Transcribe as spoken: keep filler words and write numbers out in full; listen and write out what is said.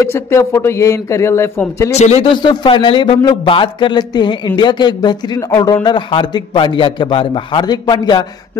देख सकते हो फोटो, ये इनका real life form. चलिए चलिए दोस्तों फाइनली अब हम लोग बात कर लेते हैं इंडिया के एक बेहतरीन ऑलराउंडर हार्दिक पांड्या के बारे में। हार्दिक पांड्या।